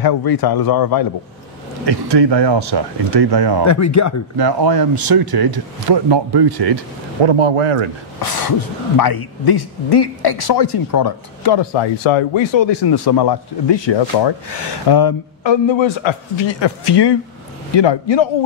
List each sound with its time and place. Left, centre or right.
0.0 s a man's voice: left
1.9 s speech: right
3.6 s speech: left
4.4 s speech: right
7.2 s speech: right
8.2 s speech: left